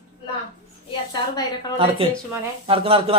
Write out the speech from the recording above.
ഈ അച്ചാറ് തൈരൊക്കെ നടക്ക്. മോനെ. നടക്ക് നടക്ക്.